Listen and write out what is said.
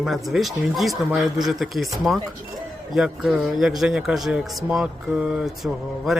Мед з вишні, він дійсно має дуже такий смак, як Женя каже, як смак цього варення.